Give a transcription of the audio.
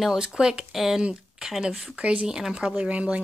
Know it was quick and kind of crazy, and I'm probably rambling.